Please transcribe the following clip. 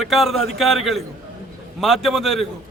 ಸರ್ಕಾರದ ಅಧಿಕಾರಿಗಳಿಗೂ ಮಾಧ್ಯಮದವರಿಗೂ.